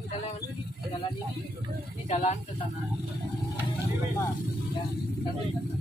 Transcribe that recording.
Jalan ini jalan ke sana. Ya.